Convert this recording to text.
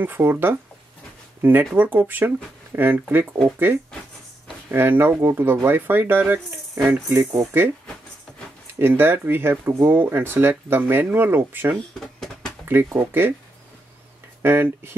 For the network option and click OK, and now go to the Wi-Fi Direct and click OK. In that we have to go and select the manual option, click OK, and